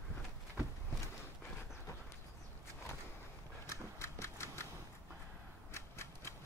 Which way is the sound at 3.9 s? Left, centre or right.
Left.